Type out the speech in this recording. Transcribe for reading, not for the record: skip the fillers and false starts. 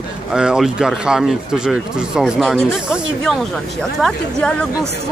oligarchami, którzy są znani. Nie tylko nie wiążą się. Otwarty dialog był.